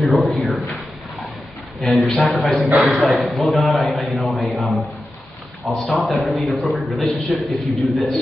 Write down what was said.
You're over here, and you're sacrificing things like, well, God, I'll stop that really inappropriate relationship if you do this.